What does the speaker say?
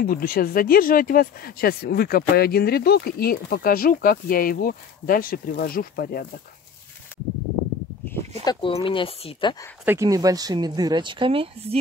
Буду сейчас задерживать вас. Сейчас выкопаю один рядок и покажу, как я его дальше привожу в порядок. Вот такое у меня сито с такими большими дырочками.